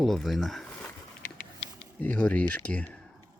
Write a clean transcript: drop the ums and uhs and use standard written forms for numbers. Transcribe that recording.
Половина. І горішки.